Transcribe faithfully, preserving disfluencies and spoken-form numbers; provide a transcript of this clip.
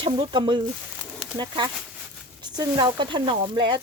ชำรุดกับมือ นะคะ ซึ่งเราก็ถนอมแล้ว